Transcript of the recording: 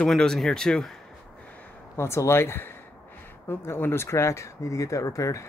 The windows in here too. Lots of light. Oh, that window's cracked. Need to get that repaired.